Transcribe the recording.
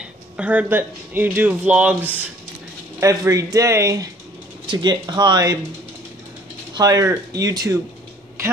I heard that you do vlogs every day to get higher YouTube.